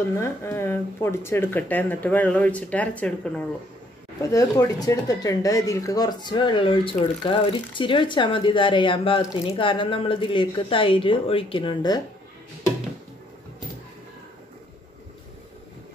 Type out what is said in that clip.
ഒന്ന് പൊടിച്ചെടുക്കട്ടെ, എന്നിട്ട് വെള്ളം ഒഴിച്ചിട്ട് അരച്ചെടുക്കണുള്ളൂ. അപ്പോൾ ഇത് പൊടിച്ചെടുത്തിട്ടുണ്ട്. ഇതിലേക്ക് കുറച്ച് വെള്ളം ഒഴിച്ചു കൊടുക്കുക. ഒരു ഇച്ചിരി ഒഴിച്ചാൽ മതി ഇത് അരയാൻ പാകത്തിന്, കാരണം നമ്മളിതിലേക്ക് തൈര് ഒഴിക്കുന്നുണ്ട്.